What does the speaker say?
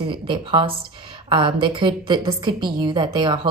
Their past. This could be you that they are